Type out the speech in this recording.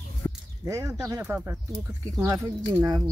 Daí eu tava vendo falar pra tu que eu fiquei com raiva de nada.